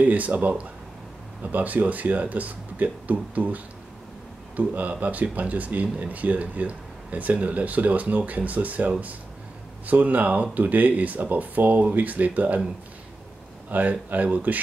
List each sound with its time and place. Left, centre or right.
0.0 s speech: right
13.7 s speech: right